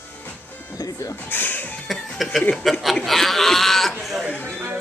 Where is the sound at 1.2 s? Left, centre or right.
Left.